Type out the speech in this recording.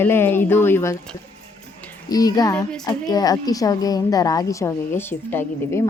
ಇದು ಇವಾಗ ಈಗ ಅಕ್ಕಿ ಶಾವಿಗೆಯಿಂದ ರಾಗಿ ಶಾವಿಗೆಗೆ ಶಿಫ್ಟ್ ಆಗಿದ್ದೀವಿ.